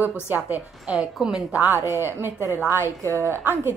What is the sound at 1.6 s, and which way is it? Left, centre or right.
A woman's voice, right.